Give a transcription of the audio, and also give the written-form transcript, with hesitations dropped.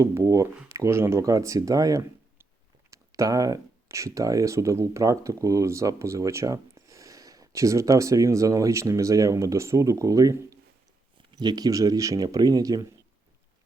Бо кожен адвокат сідає та читає судову практику за позивача. Чи звертався він з аналогічними заявами до суду, коли, які вже рішення прийняті.